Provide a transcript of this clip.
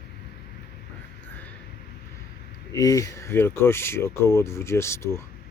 I wielkości około 20.